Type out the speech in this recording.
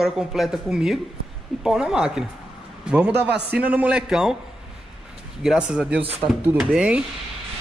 Hora completa comigo e pau na máquina. Vamos dar vacina no molecão. Graças a Deus está tudo bem.